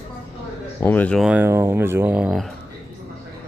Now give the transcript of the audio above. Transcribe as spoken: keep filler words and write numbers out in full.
몸에 좋아요, 몸에 좋아.